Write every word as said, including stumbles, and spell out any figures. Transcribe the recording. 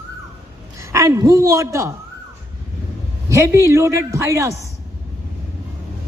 And who are the heavy loaded virus?